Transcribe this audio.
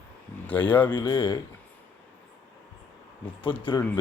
கயாவிலே 32.